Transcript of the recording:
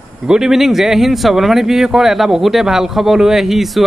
Good evening, জয় হিন্দ। বন্ধু বান্ধৱীসকল, এটা বহুতে ভাল খবৰ লৈ আহিছোঁ।